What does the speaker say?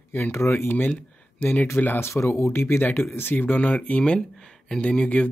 You enter your email, then it will ask for a OTP that you received on our email, and then you give